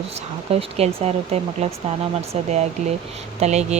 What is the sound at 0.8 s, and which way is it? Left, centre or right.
Speech, right.